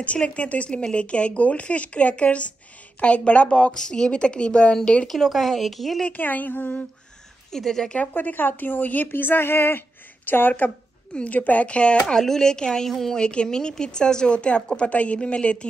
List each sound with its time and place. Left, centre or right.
0.0 s speech: left
3.7 s speech: centre
5.0 s speech: centre
6.1 s speech: left
7.5 s speech: centre
8.1 s speech: left
11.1 s speech: left
12.2 s speech: centre
13.2 s speech: centre